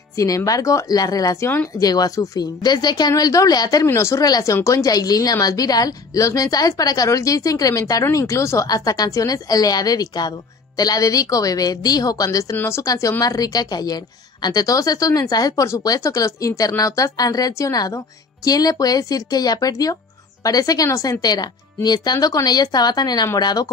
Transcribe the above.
Sin embargo, la relación llegó a su fin. Desde que Anuel AA terminó su relación con Yailin, la más viral, los mensajes para Karol G se incrementaron, incluso hasta canciones le ha dedicado. Te la dedico, bebé, dijo cuando estrenó su canción Más rica que ayer. Ante todos estos mensajes, por supuesto que los internautas han reaccionado. ¿Quién le puede decir que ya perdió? Parece que no se entera. Ni estando con ella estaba tan enamorado.